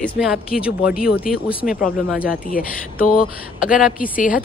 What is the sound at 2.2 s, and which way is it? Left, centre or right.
Speech, left.